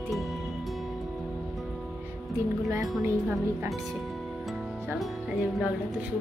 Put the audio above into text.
দিনগুলো এখন এইভাবেই কাটছে। চলো আজকের ব্লগটা তো শুরু।